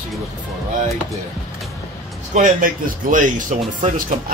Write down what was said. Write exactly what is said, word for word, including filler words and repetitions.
You're looking for right there. Let's go ahead and make this glaze so when the fritters come